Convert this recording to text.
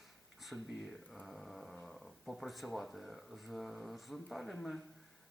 Собі попрацювати з горизонталями.